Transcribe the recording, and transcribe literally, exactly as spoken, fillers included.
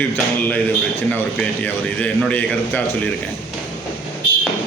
YouTube சேனலில் இது ஒரு சின்ன ஒரு பேட்டியாக ஒரு இது என்னுடைய கருத்தாக சொல்லியிருக்கேன்.